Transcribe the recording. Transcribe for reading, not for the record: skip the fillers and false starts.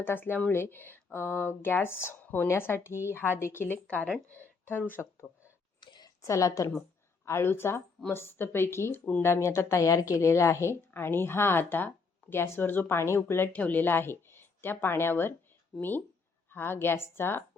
असल्यामुळे गॅस होण्यासाठी हा देखील एक कारण ठरू शकतो. चला तर मग आळूचा मस्तपैकी उंडा मी आता तयार केलेला आहे आणि हा आता गॅसवर जो पाणी उकळत ठेवलेला आहे त्या पाण्यावर मी हा गॅसचा.